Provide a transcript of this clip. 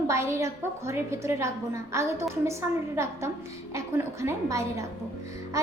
বাইরে রাখবো, ঘরের ভেতরে রাখবো না। আগে তো রুমের সামনে রাখতাম, এখন ওখানে বাইরে রাখবো। আর